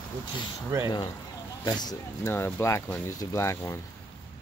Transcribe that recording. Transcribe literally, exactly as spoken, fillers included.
Which is red. No, that's no the black one. Use the black one.